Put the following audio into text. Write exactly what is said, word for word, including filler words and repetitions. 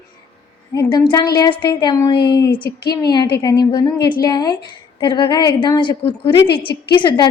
एकदम चांगली असते, त्यामुळे ही चिक्की मी या ठिकाणी बनवून घेतली आहे. तर बघा, एकदम अशी कुरकुरीत ही चिक्कीसुद्धा.